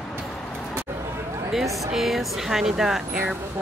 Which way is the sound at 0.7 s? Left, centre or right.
Right.